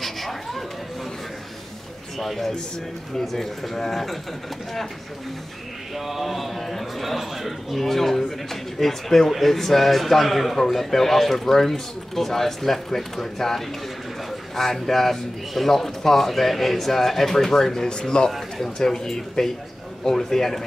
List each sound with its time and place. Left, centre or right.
0.0 s a sound: centre
2.1 s a man's voice: centre
5.9 s a man's voice: centre